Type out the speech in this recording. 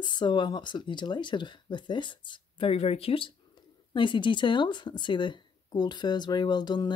So I'm absolutely delighted with this. It's very, very cute. Nicely detailed. Let's see, the gold fur is very well done.